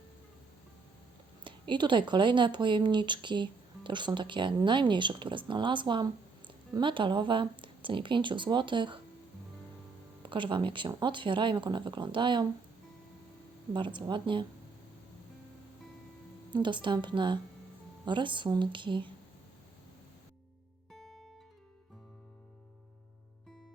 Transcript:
I tutaj kolejne pojemniczki. To już są takie najmniejsze, które znalazłam. Metalowe, w cenie 5 zł. Pokażę Wam, jak się otwierają, jak one wyglądają. Bardzo ładnie. Dostępne rysunki.